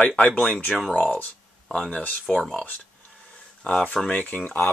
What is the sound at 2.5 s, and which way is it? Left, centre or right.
Speech, left.